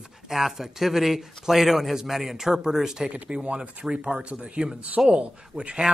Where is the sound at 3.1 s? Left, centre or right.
Right.